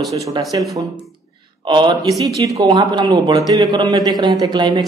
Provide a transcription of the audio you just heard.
उससे छोटा cell phone. और इसी चीज को वहां पर हम लोग बढ़ते हुए क्रम में देख रहे थे क्लाइमेक्स।